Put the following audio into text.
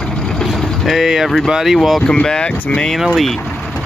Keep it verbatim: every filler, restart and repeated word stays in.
Hey everybody, welcome back to Maine Elite.